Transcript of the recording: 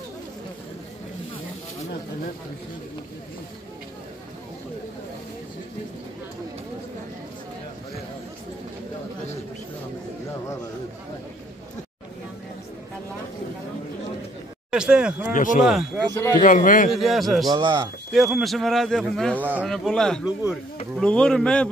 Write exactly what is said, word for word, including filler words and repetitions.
Είστε, χρόνια πολλά. Τι κάνουμε; Γεια σας. Τι έχουμε σήμερα, τι έχουμε; Χρόνια πολλά. Μπλουγούρι. Μπλουγούρι με.